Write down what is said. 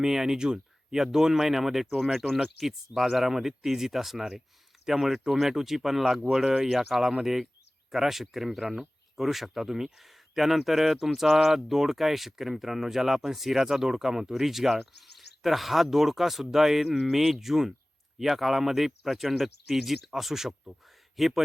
मे आणि जून या 2 महिन्यामध्ये टोमॅटो नक्कीच बाजारामध्ये तेजीत असणार आहे. त्यामुळे टोमॅटोची पण लागवड या काळामध्ये करा शेतकरी मित्रांनो, करू शकता तुम्ही. त्यानंतर तुमचा दोडका आहे शेतकरी मित्रांनो, ज्याला आपण सिराचा दोडका म्हणतो, रिच गार्ड, तर हा दोडकासुद्धा मे जून या काळामध्ये प्रचंड तेजीत असू शकतो. हे पण.